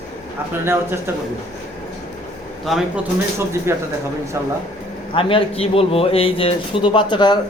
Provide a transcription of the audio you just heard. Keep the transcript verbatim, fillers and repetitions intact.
আপনারা নেওয়ার চেষ্টা করবেন। তো আমি প্রথমে সবজি পেয়ারটা দেখাবো ইনশাল্লাহ। আমি আর কি বলবো, এই যে শুধু বাচ্চাটার।